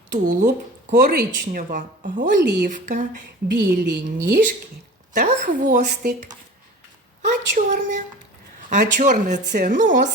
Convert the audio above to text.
Тулуб, коричнева голівка, білі ніжки та хвостик. А чорне? А чорне — це нос.